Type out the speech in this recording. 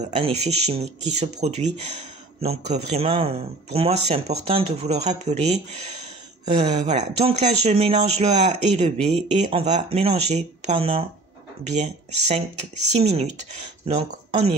Un effet chimique qui se produit. Donc vraiment, pour moi, c'est important de vous le rappeler. Voilà. Donc là, je mélange le A et le B et on va mélanger pendant bien 5-6 minutes. Donc on y